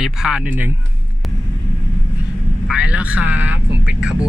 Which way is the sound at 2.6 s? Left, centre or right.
Centre.